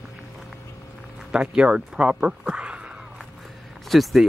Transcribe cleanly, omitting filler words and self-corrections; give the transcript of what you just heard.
Backyard proper. It's just the